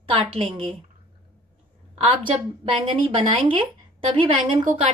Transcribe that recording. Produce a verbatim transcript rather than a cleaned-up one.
काट लेंगे। आप जब बैंगनी बनाएंगे तभी बैंगन को काट।